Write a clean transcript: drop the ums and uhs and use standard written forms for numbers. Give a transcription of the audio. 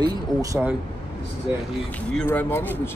Also, this is our new Euro model, which